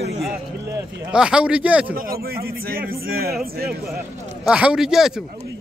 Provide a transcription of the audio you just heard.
حولي جاتو. حولي جاتو.